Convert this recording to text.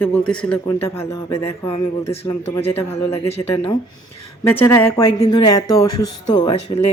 বলতেছিল কোনটা ভালো হবে দেখো, আমি বলতেছিলাম তোমার যেটা ভালো লাগে সেটা নাও। বেচারা কয়েকদিন ধরে এত অসুস্থ, আসলে।